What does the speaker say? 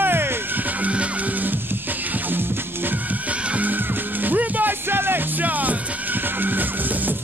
Rude Boy selection.